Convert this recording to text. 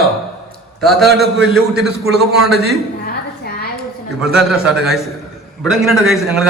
താത്ത കണ്ടപ്പോ വലിയ കുട്ടീന്റെ സ്കൂളൊക്കെ പോകണ്ട ജി. ഇവിടുത്തെ രസമായിട്ട് ഗൈസ്. ഇവിടെ എങ്ങനെയുണ്ട് ഗൈസ് ഞങ്ങൾ?